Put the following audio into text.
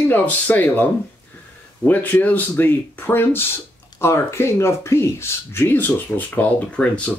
Of Salem, which is the Prince or King of Peace. Jesus was called the Prince of